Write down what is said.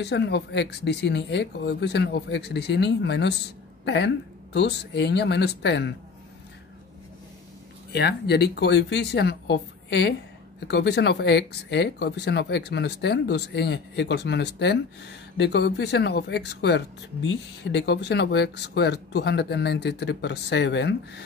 Coefficient of x di sini e, coefficient of x di sini minus 10, terus e-nya minus 10. Ya, jadi coefficient of e, coefficient of x, e, coefficient of x minus 10, terus e equals minus 10. The coefficient of x squared b, the coefficient of x squared 293 per 7.